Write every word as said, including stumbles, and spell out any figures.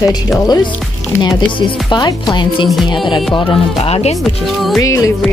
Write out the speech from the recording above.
thirty dollars. Now this is five plants in here that I got on a bargain, which is really, really